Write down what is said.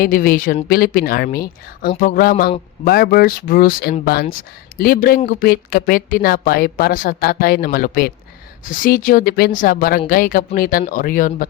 Division Philippine Army ang programang Barbers, Brews and Buns, libreng gupit, kapet, tinapay para sa tatay na malupit sa Sitio Depensa, Barangay Capunitan, Orion,